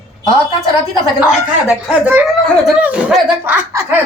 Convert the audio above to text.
হ্যাঁ, কাঁচা রাতি থাকে না, খায় দেখ, খায় দেখ, খায় দেখ, খায় দেখ, খায়।